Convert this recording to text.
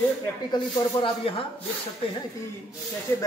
ये प्रैक्टिकली तौर पर आप यहाँ देख सकते हैं कि कैसे।